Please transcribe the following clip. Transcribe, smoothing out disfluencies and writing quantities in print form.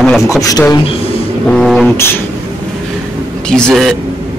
Einmal auf den Kopf stellen und diese